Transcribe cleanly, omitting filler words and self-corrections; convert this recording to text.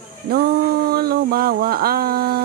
No lumawa.